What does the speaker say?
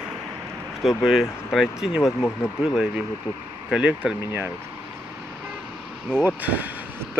Чтобы пройти невозможно было, я вижу, тут коллектор меняют. Ну вот.